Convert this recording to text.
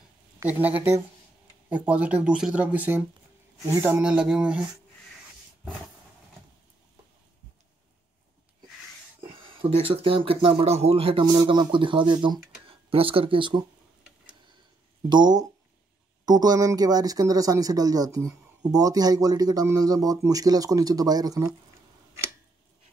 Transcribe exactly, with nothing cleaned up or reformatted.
एक नेगेटिव एक पॉजिटिव, दूसरी तरफ भी सेम यही टर्मिनल लगे हुए हैं। तो देख सकते हैं आप कितना बड़ा होल है टर्मिनल का, मैं आपको दिखा देता हूँ प्रेस करके इसको। दो to to M M के वायर इसके अंदर आसानी से डल जाती हैं। बहुत ही हाई क्वालिटी के टर्मिनल्स हैं, बहुत मुश्किल है इसको नीचे दबाए रखना।